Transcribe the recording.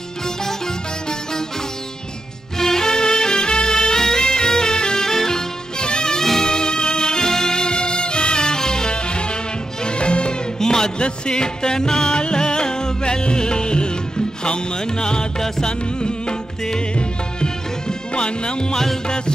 මද සීතනාල වැල් හමනා දසන්තේ වනමල්ද.